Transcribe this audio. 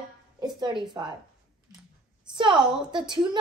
is 35. So the two